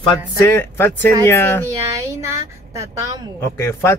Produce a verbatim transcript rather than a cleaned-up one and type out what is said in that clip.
Fatse, Fatsenia. Fatsiniaina Tatamu. Okay.